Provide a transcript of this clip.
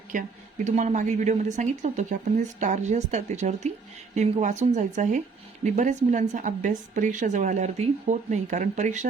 व्याख्या. मी तुम्हाला मागील व्हिडिओमध्ये सांगितलं होतं की आपण हे स्टार जे असतात त्याच्यावरती नेमकं वाचून जायचं आहे. आणि बरेच मुलांचा अभ्यास परीक्षा जवळ आल्यावरती होत नाही, कारण परीक्षा.